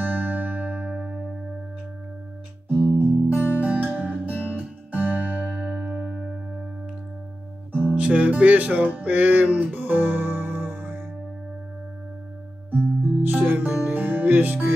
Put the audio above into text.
Sepi boy. Semini.